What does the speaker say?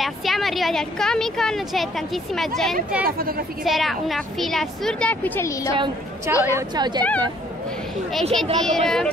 Siamo arrivati al Comic Con, c'è tantissima gente, c'era una fila assurda e qui c'è Lillo. Ciao, ciao, ciao gente. E che dire?